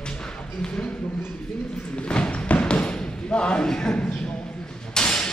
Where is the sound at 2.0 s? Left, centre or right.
Left.